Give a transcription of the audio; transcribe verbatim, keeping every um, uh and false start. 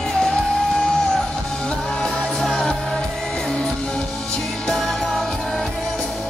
My eyes are hurting from the cheap bag of curtains.